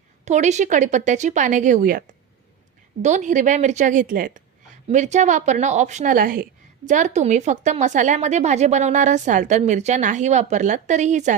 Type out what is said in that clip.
थोडीशी कढीपत्त्याची पाने घेऊयात. 2 हिरव्या मिरच्या घेतल्या आहेत. मिरच्या वापरणं ऑप्शनल आहे. जर तुम्ही फक्त मसाल्यामध्ये भाजी बनवणार असाल तर मिरच्या नाही वापरलात तरीही चालेल.